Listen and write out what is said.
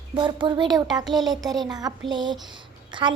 भरपूर व्हिडिओ टाकलेले. तर आहे ना आपले खाली.